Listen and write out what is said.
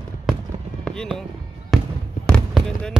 Yun oh. Ang ganda.